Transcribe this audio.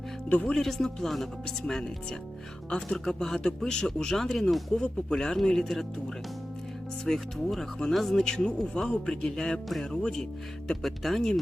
доволі різнопланова письменниця. Авторка багато пише у жанрі науково-популярної літератури. В своїх творах вона значну увагу приділяє природі та питанням.